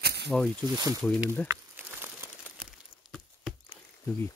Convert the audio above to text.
이쪽에 좀 보이는데? 여기.